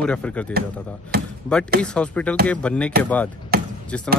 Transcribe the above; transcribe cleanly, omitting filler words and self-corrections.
Refer कर दिया जाता था। बट इस हॉस्पिटल के बनने के बाद जिस तरह